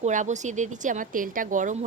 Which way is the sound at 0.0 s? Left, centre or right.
Right.